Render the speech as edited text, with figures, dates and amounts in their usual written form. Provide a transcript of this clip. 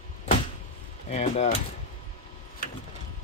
And